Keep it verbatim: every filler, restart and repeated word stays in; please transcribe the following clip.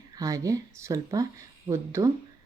ಹಾಗೆ ಸ್ವಲ್ಪ ಉದ್ದು.